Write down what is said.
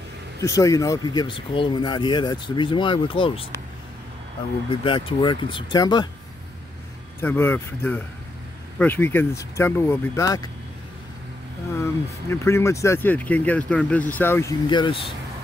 Just so you know, if you give us a call and we're not here, that's the reason why we're closed. I will be back to work in September. September, for the first weekend in September, we'll be back. And pretty much that's it. If you can't get us during business hours, you can get us.